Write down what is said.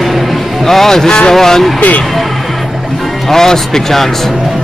Oh, this is the one. Oh, it's a big chance.